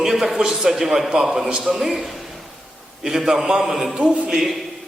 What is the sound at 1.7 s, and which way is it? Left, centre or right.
A man's voice, centre.